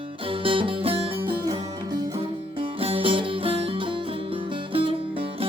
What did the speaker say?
(no speech)